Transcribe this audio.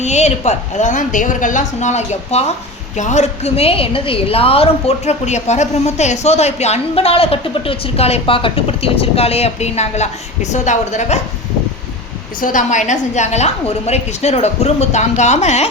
இருப்பார். அதான் தேவர்கள்லாம் சொன்னாலும், எப்பா யாருக்குமே என்னது எல்லாரும் போற்றக்கூடிய பரபிரம்மத்தை யசோதா இப்படி அன்பனால கட்டுப்பட்டு வச்சிருக்காளேப்பா, கட்டுப்படுத்தி வச்சிருக்காளே அப்படின்னாங்களா. யசோதா ஒரு தடவை யசோதாம்மா என்ன செஞ்சாங்களாம், ஒரு முறை கிருஷ்ணரோட குறும்பு தாங்காம